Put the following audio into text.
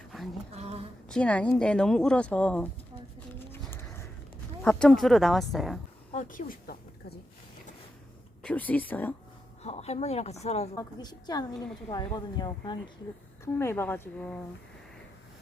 아니, 주인 아닌데 너무 울어서 밥 좀 주러 나왔어요. 아, 키우고 싶다. 어떡하지? 키울 수 있어요? 아, 할머니랑 같이 살아서. 아, 그게 쉽지 않은 일인 거 저도 알거든요. 고양이 키우 탕매해봐가지고.